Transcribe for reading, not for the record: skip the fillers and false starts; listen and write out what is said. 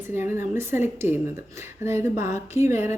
നമ്മൾ സെലക്ട് ചെയ്യുന്നത്. അതായത് ബാക്കി വേറെ.